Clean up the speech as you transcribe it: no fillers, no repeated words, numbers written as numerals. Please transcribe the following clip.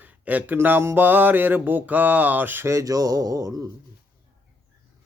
এক নাম্বারের বোকা সেজন।